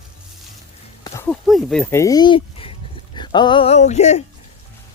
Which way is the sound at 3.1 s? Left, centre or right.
Centre.